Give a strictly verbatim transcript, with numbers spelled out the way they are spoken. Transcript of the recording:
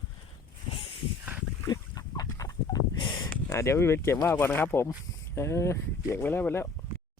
อ่าเดี๋ยวพี่เบนเก็บว่าวก่อนนะครับผมเออเปียกไปแล้วไปแล้ว